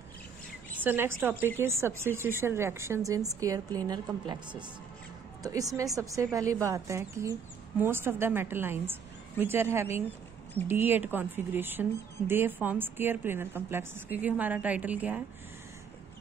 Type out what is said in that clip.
So next topic is substitution reactions in square planar complexes. तो इसमें सबसे पहली बात है कि most of the metal ions which are having D8 configuration, they form square planar complexes, क्योंकि हमारा टाइटल क्या है?